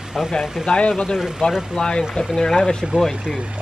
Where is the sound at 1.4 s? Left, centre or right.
Left.